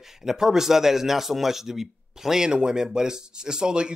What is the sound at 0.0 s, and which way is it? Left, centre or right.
Speech, centre.